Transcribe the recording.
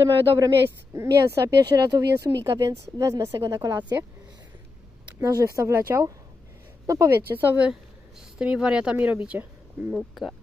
Mają dobre mięso. Pierwszy raz łowiłem sumika, więc wezmę sobie go na kolację. Na żywca wleciał. No powiedzcie, co wy z tymi wariatami robicie? Muka.